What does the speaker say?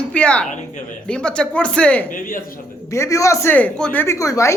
Pair. ডিম বাচ্চা করছে, বেবি আছে সাথে। বেবিও আছে। কই বেবি কই ভাই?